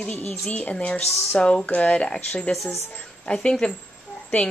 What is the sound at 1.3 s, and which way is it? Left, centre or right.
Speech, centre.